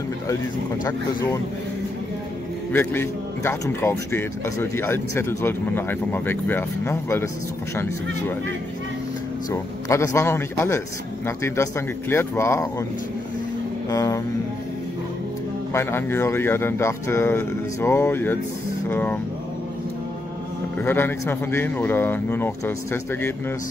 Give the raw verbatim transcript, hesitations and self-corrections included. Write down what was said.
Mit all diesen Kontaktpersonen wirklich ein Datum draufsteht. Also die alten Zettel sollte man da einfach mal wegwerfen, ne? Weil das ist doch wahrscheinlich sowieso erledigt. So. Aber das war noch nicht alles. Nachdem das dann geklärt war und ähm, mein Angehöriger dann dachte, so, jetzt ähm, hört er nichts mehr von denen oder nur noch das Testergebnis.